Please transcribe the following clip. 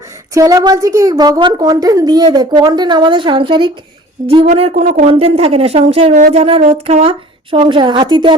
ছেলে বলছে কি ভগবান কন্টেন্ট দিয়ে দে, কন্টেন্ট আমাদের সাংসারিক জীবনের কোনো কন্টেন্ট থাকে না। সংসার রোজ আনা রোজ খাওয়া সংসার, আতিথে।